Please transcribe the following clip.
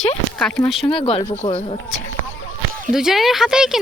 কাকিমার সঙ্গে গল্প করে হচ্ছে, দুজনের হাতেই।